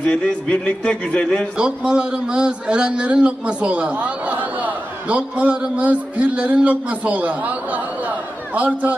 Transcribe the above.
Güzeliz, birlikte güzeliz. Lokmalarımız erenlerin lokması ola. Lokmalarımız pirlerin lokması ola. Arta.